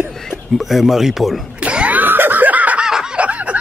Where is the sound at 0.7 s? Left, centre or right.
Centre.